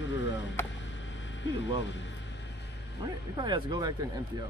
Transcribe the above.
He love it. He probably has to go back there and empty out.